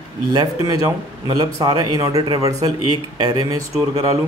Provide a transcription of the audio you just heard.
Left में जाऊं, मतलब सारा in order traversal एक एरे में स्टोर करा लूं।